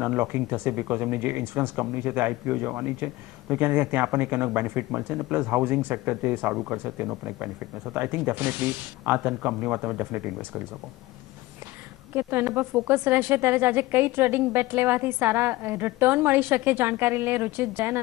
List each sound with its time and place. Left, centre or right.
0.0 s speech: right
12.2 s speech: right